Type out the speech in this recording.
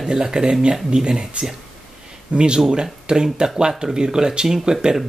Dell'Accademia di Venezia. Misura 34,5 per